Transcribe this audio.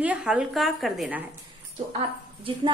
हल्का कर देना है। तो आप जितना